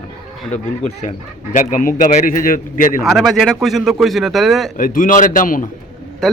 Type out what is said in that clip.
এটা ভুল করছি আমি। যাক, মুগদা বাইরে এসে যে দিয়ে দিলাম। আরে ভাই, যেটা কইছেন তো কইছেন, তাহলে এই দুই নরের দামও না।